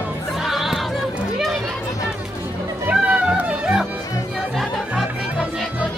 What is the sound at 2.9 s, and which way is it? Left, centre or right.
Music, centre.